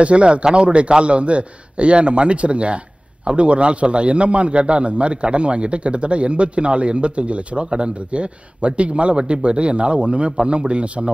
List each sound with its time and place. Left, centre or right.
0.0 s a man's voice: right